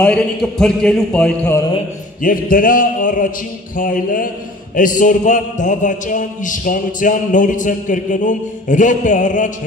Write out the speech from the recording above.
Հայրենիքը փրկելու պայքարը եւ դրա առաջին քայլը այսօրվա դավաճան իշխանության, նորից եմ կրկնում, րոպե առաջ։